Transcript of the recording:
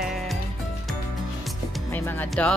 May mga dog.